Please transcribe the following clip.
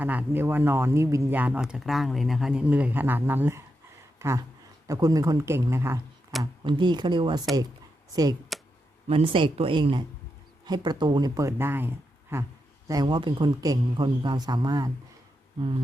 ขนาดเรียกว่านอนนี่วิญญาณออกจากร่างเลยนะคะเนี่ยเหนื่อยขนาดนั้นเลย ค่ะ แต่คุณเป็นคนเก่งนะคะค่ะคนที่เขาเรียกว่าเสก เหมือนเสกตัวเองเนี่ย ให้ประตูเนี่ยเปิดได้ค่ะแสดงว่าเป็นคนเก่งคนมีความสามารถ